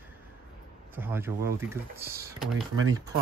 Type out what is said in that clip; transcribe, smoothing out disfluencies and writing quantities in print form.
To hide your worldy goods away from any